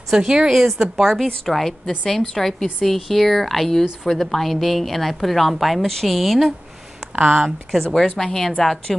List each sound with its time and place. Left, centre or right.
0.1 s a woman's voice: centre
1.2 s a woman's voice: centre
7.2 s speech: right
7.8 s a woman's voice: centre